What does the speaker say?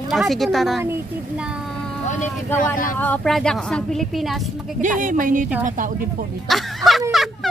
Sige, tara. Lahat po ng mga native na gawa ng products ng Pilipinas, makikita niyo po Di, may native dito. na tao din po dito.